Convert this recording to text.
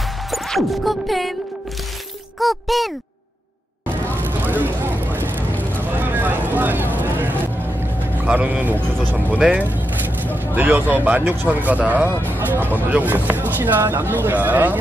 코팸. 코팸. 가루는 옥수수 전분에 늘려서 16,000가닥 한번 늘려보겠습니다. 혹시나 남는 거 있으면.